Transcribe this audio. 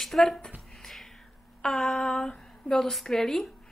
Čtvrt a bylo to skvělý.